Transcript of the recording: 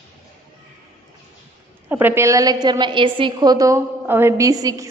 આપણે પહેલા લેક્ચરમાં એ શીખો તો હવે બી.